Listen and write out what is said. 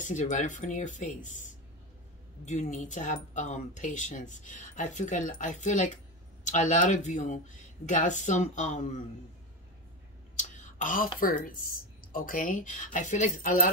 Are right in front of your face. You need to have patience. I feel like a lot of you got some offers, okay? I feel like a lot